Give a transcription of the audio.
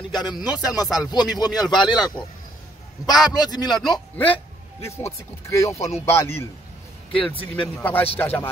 Maniga menm non sèlman sa l vomi vomi an l vale l ankò. M pa aplodi Miland non, men li fon ti kout kreyon fò nou ba li l. Ke l di li menm li pa pral chita.